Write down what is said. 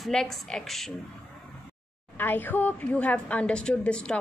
Reflex action. I hope you have understood this topic.